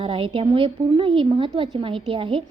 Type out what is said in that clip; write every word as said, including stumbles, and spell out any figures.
आहे. त्यामुळे पूर्ण ही महत्त्वाची माहिती आहे.